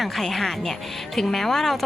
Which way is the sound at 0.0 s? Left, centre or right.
Centre.